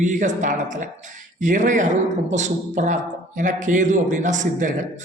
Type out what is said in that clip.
ஸ்தானத்தில் இறை அருள் ரொம்ப சூப்பராக இருக்கும். ஏன்னா கேது அப்படின்னா சித்தர்கள்.